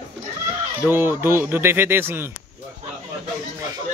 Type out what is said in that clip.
Do DVDzinho.